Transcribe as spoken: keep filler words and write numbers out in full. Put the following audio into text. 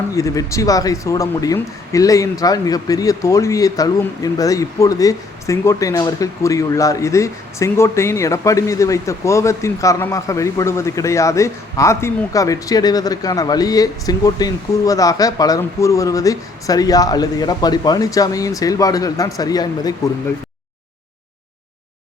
இது வெற்றி வாகை சூட முடியும், இல்லை என்றால் மிகப்பெரிய தோல்வியை தழுவும் என்பதை இப்பொழுதே செங்கோட்டையன் அவர்கள் கூறியுள்ளார். இது செங்கோட்டையன் எடப்பாடி மீது வைத்த கோபத்தின் காரணமாக வெளிப்படுவது கிடையாது. அதிமுக வெற்றியடைவதற்கான வழியே செங்கோட்டையன் கூறுவதாக பலரும் கூறி வருவது சரியா அல்லது எடப்பாடி பழனிசாமியின் செயல்பாடுகள் தான் சரியா என்பதை கூறுங்கள்.